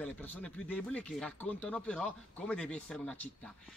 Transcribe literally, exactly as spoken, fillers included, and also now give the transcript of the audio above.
Le persone più deboli che raccontano però come deve essere una città.